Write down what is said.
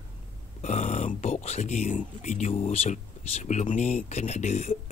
Box lagi. Video sebelum ni kan ada.